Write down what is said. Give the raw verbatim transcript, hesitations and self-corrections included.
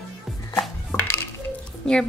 You're